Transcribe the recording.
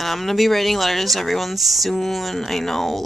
I'm gonna be writing letters to everyone soon. I know,